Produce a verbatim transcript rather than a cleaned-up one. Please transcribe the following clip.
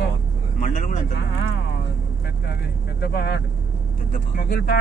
మండలం కూడా అంత పెద్ద అది పెద్ద పహాడ్. పెద్ద మొగుల్పహాడ్.